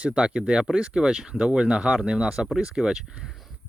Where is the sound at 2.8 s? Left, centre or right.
Centre.